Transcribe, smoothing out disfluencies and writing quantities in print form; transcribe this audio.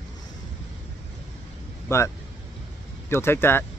But you'll take that.